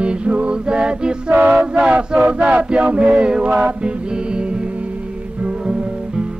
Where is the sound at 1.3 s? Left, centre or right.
Right.